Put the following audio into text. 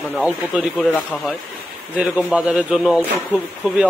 মানে অল্প তৈরি করে রাখা হয়, যেরকম বাজারের জন্য অল্প, খুবই।